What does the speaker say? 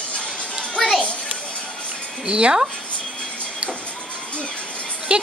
これ。いいよ。